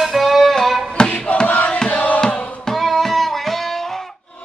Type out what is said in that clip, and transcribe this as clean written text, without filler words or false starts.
Know. People wanna know who we are.